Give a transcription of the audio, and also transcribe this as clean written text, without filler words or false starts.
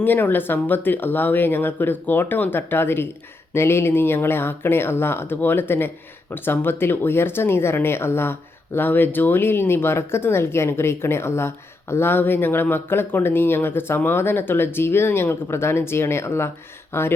ഇങ്ങനെയുള്ള സമ്പത്ത് അള്ളാഹുവെ ഞങ്ങൾക്കൊരു കോട്ടവും തട്ടാതിരി നിലയിൽ നീ ഞങ്ങളെ ആക്കണേ അല്ലാ. അതുപോലെ തന്നെ സമ്പത്തിൽ ഉയർച്ച നീ തരണേ അല്ലാ. അള്ളാഹുവെ, ജോലിയിൽ നീ ബറക്കത്ത് നൽകി അനുഗ്രഹിക്കണേ അല്ലാ. അള്ളാഹുവെ, ഞങ്ങളെ മക്കളെ കൊണ്ട് നീ ഞങ്ങൾക്ക് സമാധാനത്തുള്ള ജീവിതം ഞങ്ങൾക്ക് പ്രദാനം ചെയ്യണേ അല്ലാ.